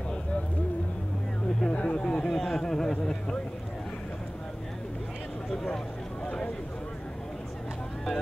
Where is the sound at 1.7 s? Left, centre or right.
Left.